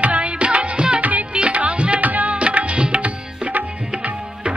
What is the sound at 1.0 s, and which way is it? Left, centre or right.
Music, right.